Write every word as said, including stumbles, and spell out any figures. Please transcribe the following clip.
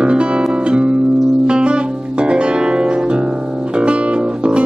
(no speech)